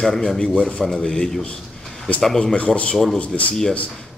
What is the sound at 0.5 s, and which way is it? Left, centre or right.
Speech, left.